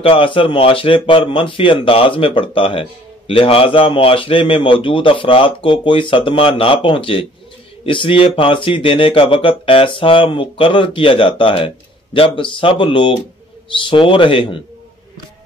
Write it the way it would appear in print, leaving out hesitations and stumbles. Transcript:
का असर मुआशरे पर मनफी अंदाज में पड़ता है, लिहाजा मुआशरे में मौजूद अफराद को कोई सदमा ना पहुंचे, इसलिए फांसी देने का वक्त ऐसा मुकर्रर किया जाता है जब सब लोग सो रहे हों।